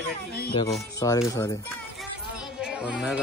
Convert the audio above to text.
देखो सारे के सारे। और मैं।